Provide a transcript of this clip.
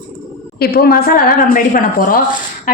இப்போது மசாலா தான் நம்ம ரெடி பண்ண போகிறோம்.